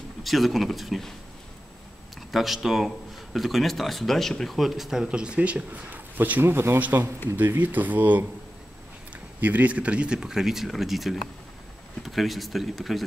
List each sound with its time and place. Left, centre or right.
0.2 s speech: centre
2.3 s speech: centre; by 6.8 s right
6.8 s speech: right
9.4 s speech: right; by 13.0 s centre